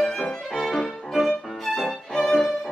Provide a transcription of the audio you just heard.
(no speech)